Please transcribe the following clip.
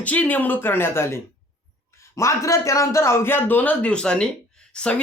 नेमणूक करण्यात आली. मात्र त्यानंतर अवघ्या 2च दिवसांनी.